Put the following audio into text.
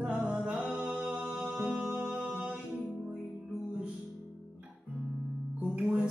Y no hay luz como.